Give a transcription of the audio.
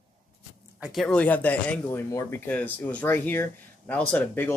I can't really have that angle anymore because it was right here, and I also had a big old